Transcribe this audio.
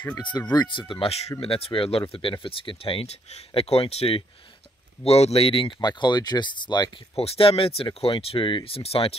It's the roots of the mushroom, and that's where a lot of the benefits are contained, according to world-leading mycologists like Paul Stamets, and according to some scientific.